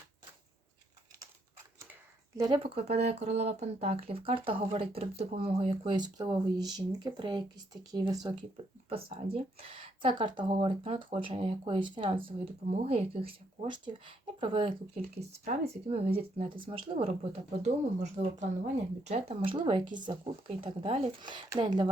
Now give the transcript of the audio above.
Для рибок випадає королева пентаклів. Карта говорить про допомогу якоїсь впливової жінки при якійсь такій високій посаді. Ця карта говорить про надходження якоїсь фінансової допомоги, якихось коштів і про велику кількість справ, з якими ви зіткнетесь. Можливо, робота по дому, можливо, планування бюджету, можливо, якісь закупки і так далі. День для